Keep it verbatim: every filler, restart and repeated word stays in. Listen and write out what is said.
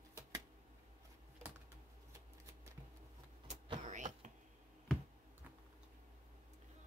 All right.